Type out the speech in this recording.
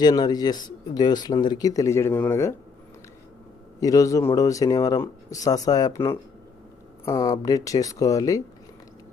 MGNREGS ఉద్యోగస్తులందరికీ తెలియజేయడం ఏమనగా, ఈరోజు మూడవ శనివారం సాసా యాప్ను అప్డేట్ చేసుకోవాలి.